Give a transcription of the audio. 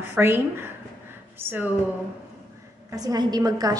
Frame. So, kasi nga hindi magkasya.